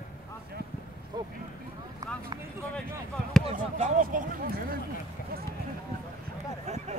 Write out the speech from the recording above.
Само погледни мене.